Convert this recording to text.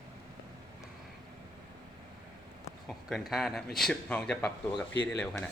โอ้เกินคาดนะไม่เชื่อน้องจะปรับตัวกับพี่ได้เร็วขนาด